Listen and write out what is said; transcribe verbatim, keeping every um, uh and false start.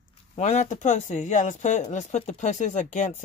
Why not the purses? Yeah, let's put let's put the purses against.